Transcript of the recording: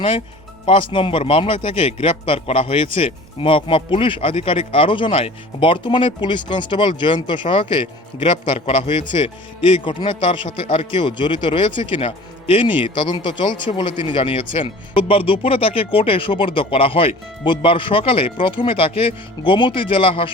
থানায় 5 নম্বর মামলায় তাকে গ্রেপ্তার করা হয়েছে। মহকুমা পুলিশ আধিকারিক আরও জানায়, বর্তমানে পুলিশ কনস্টেবল জয়ন্ত সাহাকে গ্রেপ্তার করা হয়েছে। এই ঘটনায় তার সাথে আর কেউ জড়িত রয়েছে কিনা এ নিয়ে তদন্ত চলছে বলে তিনি জানিয়েছেন। বুধবার দুপুরে তাকে কোর্টে সোপর্দ করা হয়। বুধবার সকালে প্রথমে তাকে গোমতী জেলা।